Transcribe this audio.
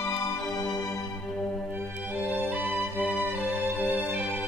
(no speech)